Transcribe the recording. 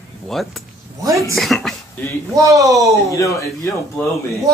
What? What? Whoa! If you don't blow me.